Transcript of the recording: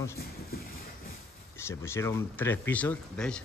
Se pusieron tres pisos, ¿veis?